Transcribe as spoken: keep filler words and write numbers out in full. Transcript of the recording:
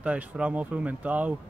Da ist vor allem auch viel mental.